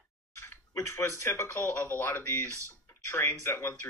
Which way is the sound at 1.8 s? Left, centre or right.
Left.